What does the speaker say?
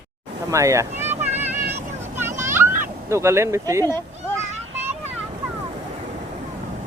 ทำไมอ่ะ ลูกก็เล่นไปสิ เล่นไปเลย